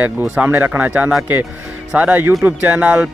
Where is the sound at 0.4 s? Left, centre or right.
Right.